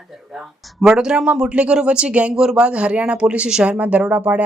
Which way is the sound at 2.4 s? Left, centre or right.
Centre.